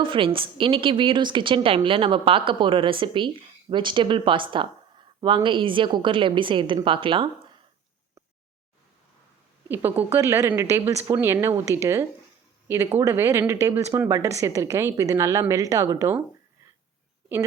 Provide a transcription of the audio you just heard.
Friends, இன்றைக்கி வீரூஸ் kitchen டைமில் நம்ம பார்க்க போகிற recipe vegetable pasta. வாங்க ஈஸியாக குக்கரில் எப்படி செய்யுதுன்னு பார்க்கலாம். இப்போ குக்கரில் 2 டேபிள் ஸ்பூன் எண்ணெய் ஊற்றிட்டு இது கூடவே 2 table spoon butter சேர்த்துருக்கேன். இப்போ இது நல்லா மெல்ட் ஆகட்டும். இந்த